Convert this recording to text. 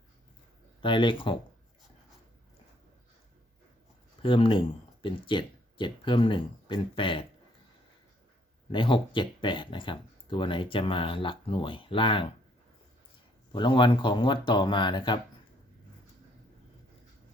ได้เลข 6 เพิ่ม 1 เป็น 7 7 เพิ่ม 1 เป็น 8 ใน 6 7 8 นะครับ ตัวไหนจะมาหลักหน่วยล่าง ผลรางวัลของงวดต่อมานะครับ